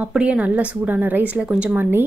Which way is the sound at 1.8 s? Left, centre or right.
Right.